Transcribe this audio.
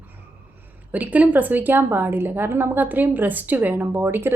ഒരിക്കലും പ്രസവിക്കാൻ പാടില്ല. കാരണം നമുക്ക് അത്രയും റെസ്റ്റ് വേണം, ബോഡിക്ക്.